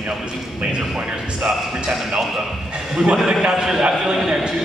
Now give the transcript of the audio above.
You know, using laser pointers and stuff to pretend to melt them. We wanted to capture that feeling in there too.